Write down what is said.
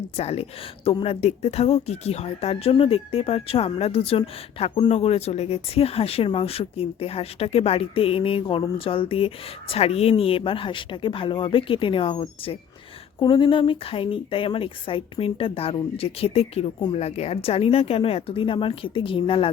জালে। তোমরা দেখতে থাকো কি কি হয়। তার জন্য দেখতেই পাচ্ছ আমরা দুজন ঠাকুরনগরে চলে গেছি হাঁসের মাংস কিনতে। হাঁসটাকে বাড়িতে এনে গরম জল দিয়ে ছাড়িয়ে নিয়ে এবার হাঁসটাকে ভালোভাবে কেটে নেওয়া হচ্ছে। কোনোদিনও আমি খাইনি, তাই আমার এক্সাইটমেন্টটা দারুণ যে খেতে কীরকম লাগে। আর জানি না কেন এতদিন আমার খেতে ঘৃণা লাগে।